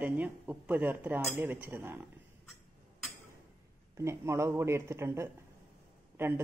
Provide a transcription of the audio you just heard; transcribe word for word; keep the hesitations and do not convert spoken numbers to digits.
അരിഞ്ഞ് ഉപ്പ് ചേർത്ത് രാവിലെ വെച്ചിരുന്നതാണ്. പിന്നെ മുളക് പൊടി എടുത്തിട്ടുണ്ട് രണ്ട്.